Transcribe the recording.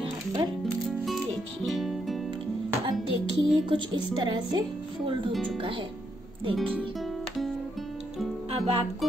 यहाँ पर देखिए, अब देखिए कुछ इस तरह से फोल्ड हो चुका है। देखिए, अब आपको।